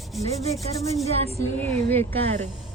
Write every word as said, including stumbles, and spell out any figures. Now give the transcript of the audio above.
लय बेकार म्हणजे असली बेकार.